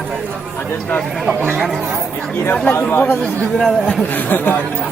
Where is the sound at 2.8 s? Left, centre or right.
Left.